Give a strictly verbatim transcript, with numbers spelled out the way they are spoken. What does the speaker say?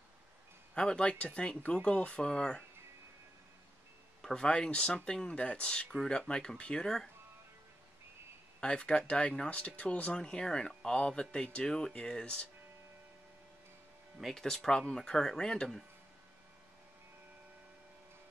I would like to thank Google for providing something that screwed up my computer. I've got diagnostic tools on here, and all that they do is make this problem occur at random.